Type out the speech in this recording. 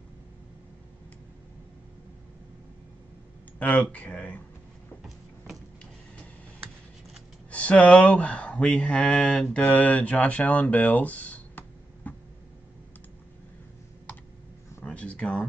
Okay. So we had Josh Allen Bills, which is gone.